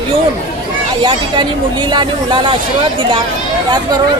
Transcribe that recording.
येऊन या ठिकाणी मुलीला आणि मुलाला आशीर्वाद दिला. त्याचबरोबर.